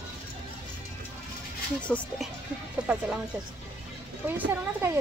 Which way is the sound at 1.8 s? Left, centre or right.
Centre.